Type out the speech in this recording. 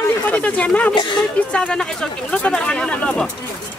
कति त छेमा, म तिन चारजना खाइसक्यौँ। ल, तपाईँ खानु न, ल अब।